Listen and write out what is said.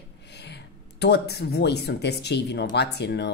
Tot voi sunteți cei vinovați în